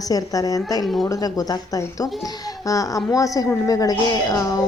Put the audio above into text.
ಸೇರ್ತಾರೆ ಅಂತ ಇಲ್ಲಿ ನೋಡಿದ್ರೆ ಗೊತ್ತಾಗ್ತಾ ಇತ್ತು. ಅಮಾವಾಸ್ಯೆ ಹುಣ್ಣಿಮೆಗಳಿಗೆ.